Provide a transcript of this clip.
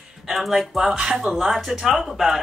And I'm like, wow, I have a lot to talk about.